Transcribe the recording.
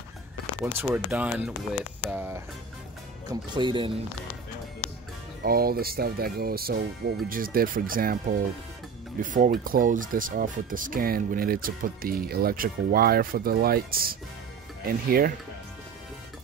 Once we're done with completing all the stuff that goes, so what we just did, for example, before we close this off with the skin, we needed to put the electrical wire for the lights in here.